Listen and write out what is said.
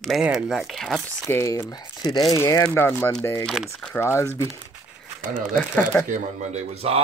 Man, that Caps game today and on Monday against Crosby. I know, that Caps game on Monday was